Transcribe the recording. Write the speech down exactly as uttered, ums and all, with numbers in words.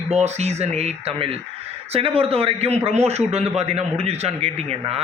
Boss season eight Tamil. So என்னை பொறுத்த வரைக்கும் ப்ரொமோ ஷூட் வந்து பார்த்தீங்கன்னா முடிஞ்சிருச்சான்னு கேட்டிங்கன்னா.